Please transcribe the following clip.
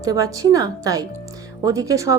পারছি না, তাই ওদিকে সব।